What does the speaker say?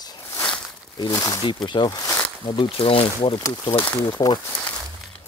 8 inches deep or so. My boots are only waterproof to like 3 or 4.